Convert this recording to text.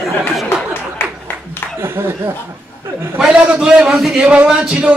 पहिलाको दुलै भन्थिन्, हे भगवान छिटो।